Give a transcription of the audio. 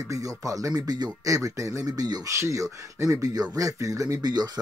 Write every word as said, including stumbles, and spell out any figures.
Be your father. Let me be your everything. Let me be your shield. Let me be your refuge. Let me be your